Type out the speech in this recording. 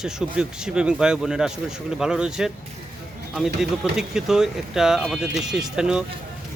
সুপ্রিয় কৃষিপ্রেমিক ভাই বোনেরা, আশা করি সকলে ভালো রয়েছেন। আমি দীর্ঘ প্রতীক্ষিত একটা আমাদের দেশীয় স্থানীয়।